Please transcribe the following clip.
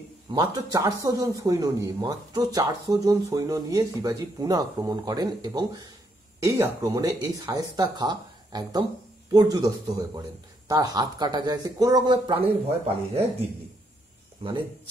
মাত্র 400 জন সৈন্য নিয়ে, মাত্র 400 জন সৈন্য নিয়ে শিবাজি পুনা আক্রমণ করেন এবং এই আক্রমণে এই শায়েস্তা খাঁ একদম পর্যুদস্ত হয়ে পড়েন। তার হাত কাটা যায়, সে কোনো রকমের প্রাণের ভয় পালিয়ে যায় দিল্লি। মানে।